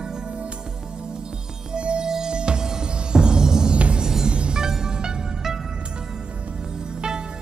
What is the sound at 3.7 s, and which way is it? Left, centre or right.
Music, right.